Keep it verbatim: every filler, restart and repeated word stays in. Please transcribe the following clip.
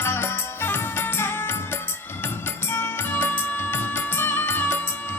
(no speech)